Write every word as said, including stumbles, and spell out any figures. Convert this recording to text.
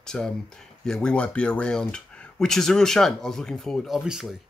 um, yeah, we won't be around, which is a real shame. I was looking forward, obviously,